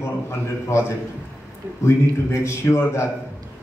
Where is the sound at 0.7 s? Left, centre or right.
Left.